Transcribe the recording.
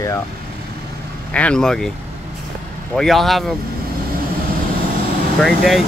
Out. And muggy. Well, y'all have a great day.